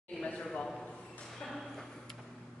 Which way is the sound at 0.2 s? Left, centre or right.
Left.